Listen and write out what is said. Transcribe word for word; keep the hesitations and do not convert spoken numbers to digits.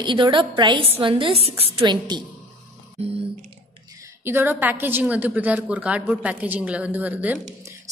இதோட ப்ரைஸ் வந்து six twenty. இதோட பேக்கேஜிங் வந்து இப்படி தான் இருக்கும். ஒரு கார்ட்போர்ட் பேக்கேஜிங்கில் வந்து வருது.